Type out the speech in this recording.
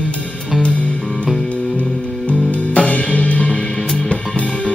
(no speech)